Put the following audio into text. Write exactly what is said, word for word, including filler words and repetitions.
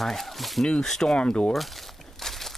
My new storm door.